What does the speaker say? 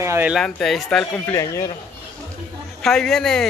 Adelante, ahí está el cumpleañero. Ahí viene.